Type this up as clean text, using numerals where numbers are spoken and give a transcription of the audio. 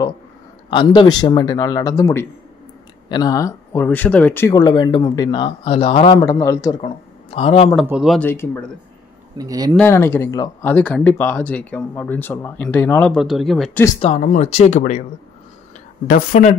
அந்த விஷயம் இன்றைய நாள் நடந்து முடியும். ஏன்னா ஒரு விஷயத்தை வெற்றி கொள்ள வேண்டும் அப்படின்னா அதில் ஆறாம் இடம் அழுத்தம் இருக்கணும். ஆறாம் இடம் பொதுவாக ஜெயிக்கும் பொழுது நீங்கள் என்ன நினைக்கிறீங்களோ அது கண்டிப்பாக ஜெயிக்கும் அப்படின்னு சொல்லலாம். இன்றைய நாளை பொறுத்த வரைக்கும் வெற்றி ஸ்தானம் நிச்சயிக்கப்படுகிறது. டெஃபினெட்.